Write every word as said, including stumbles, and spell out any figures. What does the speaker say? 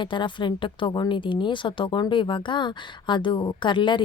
ಈ ಥರ ಫ್ರಂಟಿಗೆ ತೊಗೊಂಡಿದ್ದೀನಿ. ಸೊ ತೊಗೊಂಡು ಇವಾಗ ಅದು ಕರ್ಲರ್.